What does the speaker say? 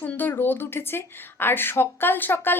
সুন্দর রোদ উঠেছে আর সকাল সকাল।